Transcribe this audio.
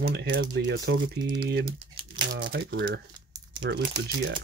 One that had the Togepi Hyper Rare, or at least the GX.